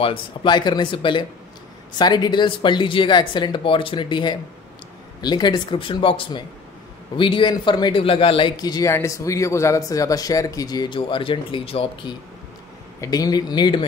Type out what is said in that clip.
Apply करने से पहले सारी डिटेल्स पढ़ लीजिएगा, एक्सेलेंट अपॉर्चुनिटी है। लिंक है डिस्क्रिप्शन बॉक्स में। वीडियो इन्फॉर्मेटिव लगा लाइक कीजिए एंड इस वीडियो को ज़्यादा से ज़्यादा शेयर कीजिए जो अर्जेंटली जॉब की नीड में।